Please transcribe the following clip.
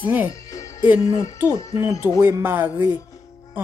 E nou tout nou dwe mare.